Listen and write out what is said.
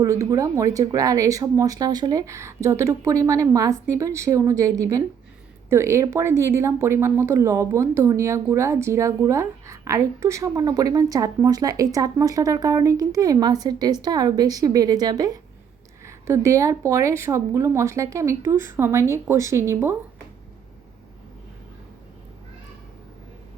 হলুদ গুঁড়া, মরিচের গুঁড়া, আর এসব মশলা আসলে যতটুকু পরিমাণে মাছ নেবেন সে অনুযায়ী দিবেন। তো এরপরে দিয়ে দিলাম পরিমাণ মতো লবণ, ধনিয়া গুঁড়া, জিরা গুঁড়া আর একটু সামান্য পরিমাণ চাট মশলা। এই চাট মশলাটার কারণে কিন্তু এই মাছের টেস্টটা আরও বেশি বেড়ে যাবে। তো দেওয়ার পরে সবগুলো মশলাকে আমি একটু সময় নিয়ে কষিয়ে নিব।